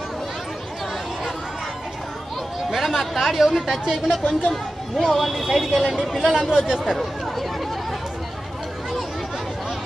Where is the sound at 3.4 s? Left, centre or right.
Centre.